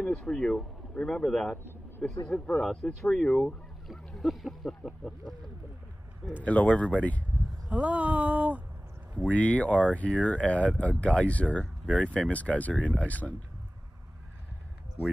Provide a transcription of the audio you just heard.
This for you. Remember that. This isn't for us, it's for you. Hello, everybody. Hello. We are here at a geyser, very famous geyser in Iceland. We